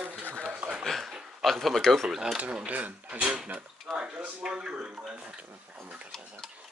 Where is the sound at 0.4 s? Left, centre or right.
Right.